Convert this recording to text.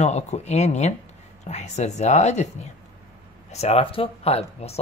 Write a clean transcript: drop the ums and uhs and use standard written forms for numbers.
اكو anion راح يصير زائد 2. هسه عرفتوا؟ هاي ببساطة.